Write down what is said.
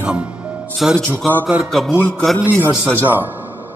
हम सर झुकाकर कबूल कर ली हर सजा।